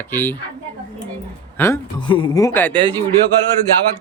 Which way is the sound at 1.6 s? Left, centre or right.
Centre.